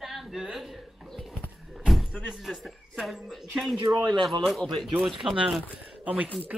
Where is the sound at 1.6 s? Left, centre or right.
Centre.